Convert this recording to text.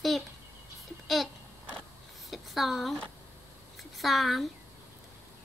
10 11 12 13.